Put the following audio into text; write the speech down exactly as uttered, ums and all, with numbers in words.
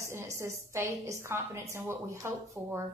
And it says faith is confidence in what we hope for.